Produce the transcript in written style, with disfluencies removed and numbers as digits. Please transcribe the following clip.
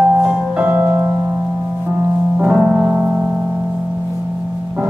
(no speech)